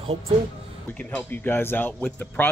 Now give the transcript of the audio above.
Hopeful. We can help you guys out with the process.